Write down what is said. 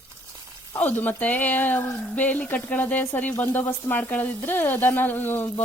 ಹೌದು, ಮತ್ತೆ ಬೇಲಿ ಕಟ್ಕೊಳ್ಳೋದೇ ಸರಿ ಬಂದೋಬಸ್ತ್ ಮಾಡ್ಕೊಳ್ಳೋದಿದ್ರೆ ದನ.